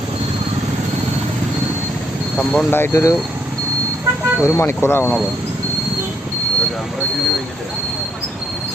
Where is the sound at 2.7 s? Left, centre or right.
Left.